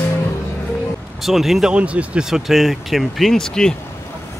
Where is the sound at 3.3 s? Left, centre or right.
Centre.